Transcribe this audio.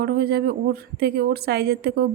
হয়ে যাবে, ওর থেকে ওর সাইজের থেকেও।